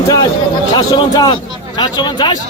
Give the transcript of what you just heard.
750, 750।